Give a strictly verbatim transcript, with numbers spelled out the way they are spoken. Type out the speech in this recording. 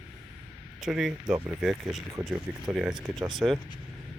Czyli dobry wiek, jeżeli chodzi o wiktoriańskie czasy.